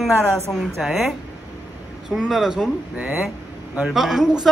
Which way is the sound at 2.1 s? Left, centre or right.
Centre.